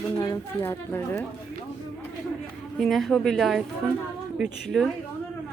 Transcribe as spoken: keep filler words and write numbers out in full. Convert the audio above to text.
Bunların fiyatları. Yine Hobby Life'ın üçlü.